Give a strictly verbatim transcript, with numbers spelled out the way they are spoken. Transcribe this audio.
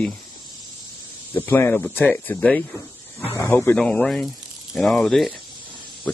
The plan of attack today. I hope it don't rain and all of that. But